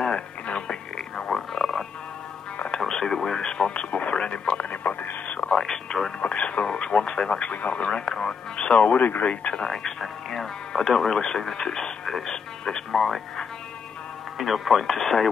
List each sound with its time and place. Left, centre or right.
0.0 s music: left
2.8 s radio: centre
3.3 s radio: left
4.6 s radio: left
5.4 s radio: left
6.2 s radio: left
9.2 s speech: left
9.7 s music: centre
14.4 s speech: centre